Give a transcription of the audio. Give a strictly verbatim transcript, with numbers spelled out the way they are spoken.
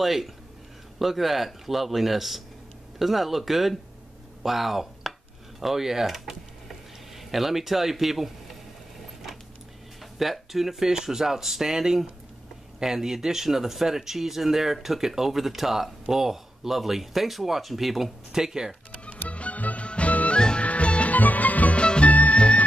Plate. Look at that loveliness. Doesn't that look good? Wow. Oh yeah. And let me tell you, people, that tuna fish was outstanding, and the addition of the feta cheese in there took it over the top. Oh, lovely. Thanks for watching, people. Take care.